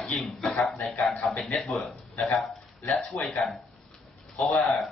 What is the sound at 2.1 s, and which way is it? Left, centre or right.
Speech, centre.